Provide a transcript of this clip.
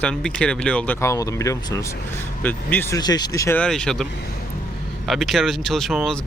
Bir kere bile yolda kalmadım, biliyor musunuz? Böyle bir sürü çeşitli şeyler yaşadım. Ya bir kere aracın çalışmamazlık.